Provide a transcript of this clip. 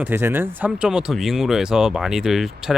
대세는 3.5톤 윙으로 해서 많이들 차량.